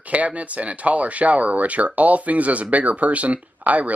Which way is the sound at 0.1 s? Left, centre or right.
Right.